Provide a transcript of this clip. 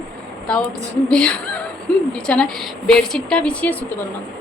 তাও তুমি বিছানায় বেডশিটটা বিছিয়ে শুতে পারো না।